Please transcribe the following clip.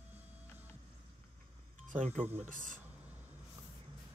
3曲目です。